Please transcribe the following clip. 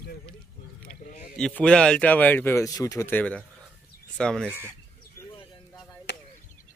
ये पूरा ultra wide पे शूट होता है बेटा सामने से।